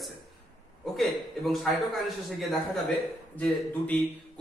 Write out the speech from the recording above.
ওকে, এবং সাইটোকাইনেসিসে গিয়ে দেখা যাবে যে দুটি